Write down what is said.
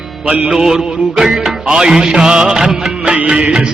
வல்லோர் புகழ் ஆயிஷா அன்னையே.